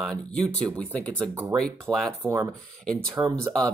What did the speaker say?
On YouTube. We think it's a great platform in terms of